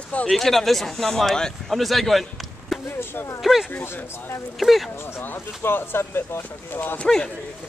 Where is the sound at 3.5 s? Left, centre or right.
Centre.